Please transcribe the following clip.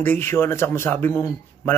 Foundation at saka masabi mong